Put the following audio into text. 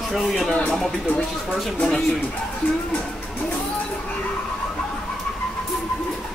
Trillionaire and I'm gonna be the richest person when I sue you.